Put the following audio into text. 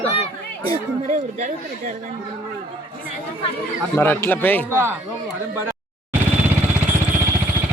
మరి ఎట్లా పే?